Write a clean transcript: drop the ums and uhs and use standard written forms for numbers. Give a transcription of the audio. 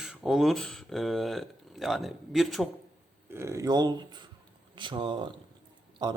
Olur. Yani birçok yol.